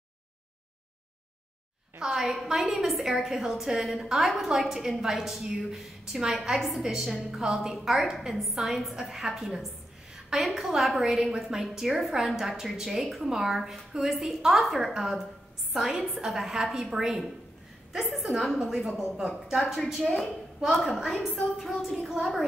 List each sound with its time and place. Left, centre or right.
2.0 s a woman's voice: centre
20.7 s a woman's voice: centre